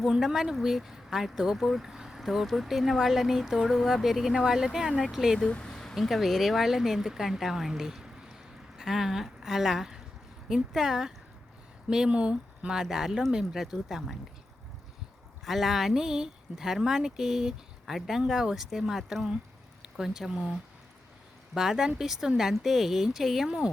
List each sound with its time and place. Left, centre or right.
0.0 s speech: centre
5.5 s speech: centre
5.7 s a sound: centre
6.0 s speech: centre
15.4 s speech: centre
21.5 s speech: centre